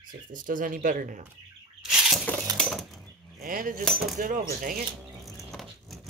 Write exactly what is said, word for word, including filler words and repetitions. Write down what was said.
See if this does any better now. And it just flipped it over, dang it.